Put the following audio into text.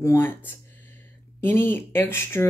Want any extra